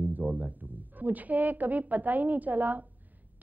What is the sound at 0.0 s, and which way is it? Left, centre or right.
A woman's voice, right.